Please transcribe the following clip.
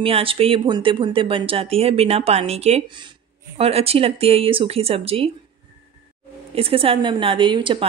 आंच पे ये भूनते भूनते बन जाती है बिना पानी के और अच्छी लगती है ये सूखी सब्जी। इसके साथ मैं बना दे रही हूँ।